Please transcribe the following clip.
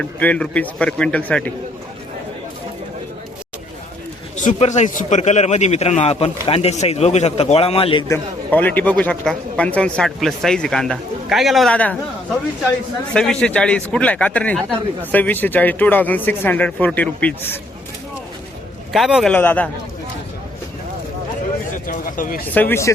12 rupees per क्विंटलसाठी. Super size, super colour मध्ये मित्रांनो, आपण कांद्याची साईज बघू शकता. गोळा माल एकदम, क्वालिटी बघू शकता. 55-60 प्लस साईज आहे कांदा. काय गेला हो दादा? 2640. कुठला आहे? कातरणी. 2640, ₹2640. काय भाव गेला हो दादा? 2600.